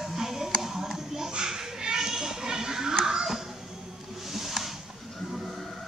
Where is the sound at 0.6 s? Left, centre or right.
Centre.